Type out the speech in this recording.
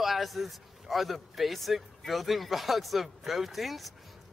Acids are the basic building blocks of proteins.